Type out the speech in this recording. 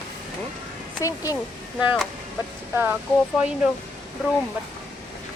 Thinking now, but go for in the room, but.